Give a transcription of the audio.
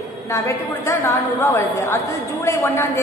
நான் வெட்டு கொடுத்தா 400 ரூபா வருது. அடுத்தது ஜூலை 1ஆம் தேதி.